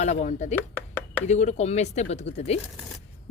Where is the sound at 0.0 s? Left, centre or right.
Left.